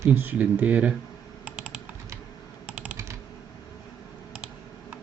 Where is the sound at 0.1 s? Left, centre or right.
Right.